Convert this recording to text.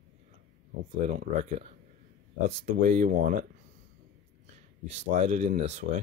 Hopefully I don't wreck it. That's the way you want it. You slide it in this way.